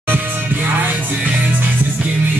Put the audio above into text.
Give me a chance, just give me.